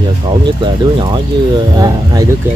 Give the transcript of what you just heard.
Giờ khổ nhất là đứa nhỏ với hai đứa kia.